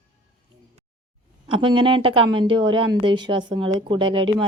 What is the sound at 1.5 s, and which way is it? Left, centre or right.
A woman's voice, right.